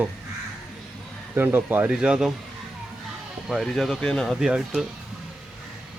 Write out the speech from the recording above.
ഇതുണ്ടോ പാരിജാതം. പാരിജാതമൊക്കെ ഞാൻ ആദ്യമായിട്ട്.